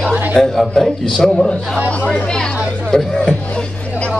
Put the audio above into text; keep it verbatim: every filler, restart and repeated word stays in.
And, uh, thank you so much.